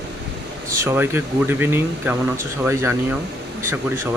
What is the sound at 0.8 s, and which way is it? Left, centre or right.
Speech, centre.